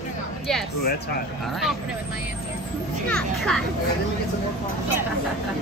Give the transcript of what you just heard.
Yes. Ooh, that's hot. All right. Confident with my answer. It's not cut.